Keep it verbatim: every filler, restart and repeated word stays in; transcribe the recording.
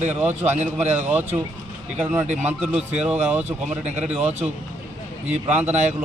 గారు కావచ్చు, అంజన్ కుమార్ యాదవ్ కావచ్చు, ఇక్కడ ఉన్నటువంటి మంత్రులు సేరో కావచ్చు, కోమటిరెడ్డి వెంకటరెడ్డి కావచ్చు, ఈ ప్రాంత నాయకులు.